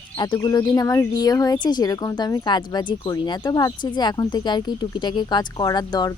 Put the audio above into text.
এতগুলো দিন আমার বিয়ে হয়েছে, সেরকম তো আমি কাজবাজি করি না, তো ভাবছি যে এখন থেকে আর কি টুকিটাকি কাজ করার দরকার।